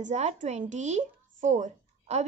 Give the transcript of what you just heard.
Are 24। अब।